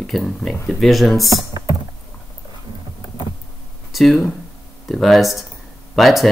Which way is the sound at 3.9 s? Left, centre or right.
Centre.